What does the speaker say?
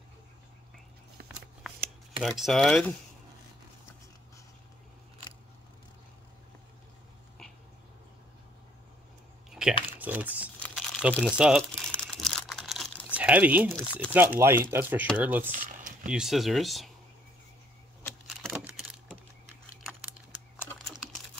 Back side. Okay, so let's open this up. It's heavy. It's not light, that's for sure. Let's use scissors.